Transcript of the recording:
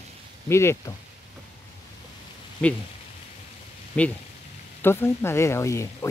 Mire esto. Mire. Mire. Todo es madera, oye.